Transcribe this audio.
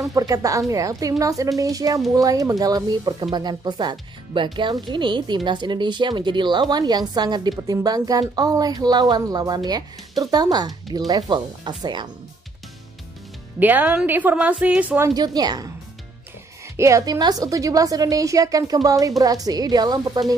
Perkataannya, Timnas Indonesia mulai mengalami perkembangan pesat. Bahkan kini Timnas Indonesia menjadi lawan yang sangat dipertimbangkan oleh lawan-lawannya, terutama di level ASEAN. Dan di informasi selanjutnya, ya, Timnas U17 Indonesia akan kembali beraksi dalam pertandingan.